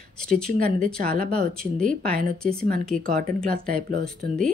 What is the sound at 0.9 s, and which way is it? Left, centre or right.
Speech, right.